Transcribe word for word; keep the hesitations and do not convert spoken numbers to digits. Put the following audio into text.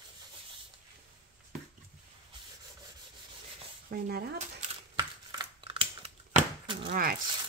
Clean that up. All right.